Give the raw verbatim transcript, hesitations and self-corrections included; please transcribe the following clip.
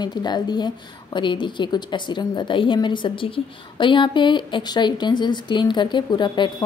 मेथी डाल दी है। और ये देखिए कुछ ऐसी रंगत आई है मेरी सब्जी की। और यहाँ पे extra utensils clean करके पूरा प्लेटफॉर्म।